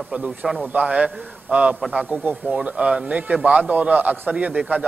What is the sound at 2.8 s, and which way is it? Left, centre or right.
A man's voice, right.